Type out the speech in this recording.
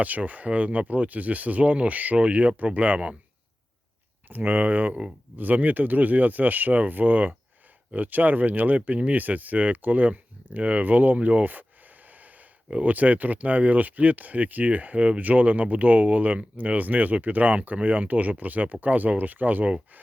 Бачив на протязі сезону, що є проблема. Замітив, друзі, я це ще в червень, липень місяць, коли виломлював оцей трутневий розплід, який бджоли набудовували знизу під рамками. Я вам теж про це показував, розказував.